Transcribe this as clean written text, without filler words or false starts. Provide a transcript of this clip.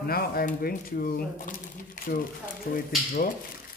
Now I'm going to withdraw.